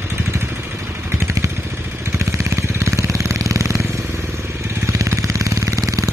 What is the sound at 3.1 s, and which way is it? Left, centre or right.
Jackhammer, right.